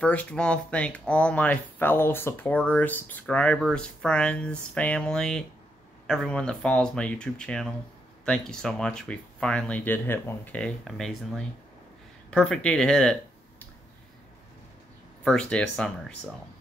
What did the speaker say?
First of all, thank all my fellow supporters, subscribers, friends, family, everyone that follows my YouTube channel. Thank you so much. We finally did hit 1K, amazingly. Perfect day to hit it. First day of summer, so.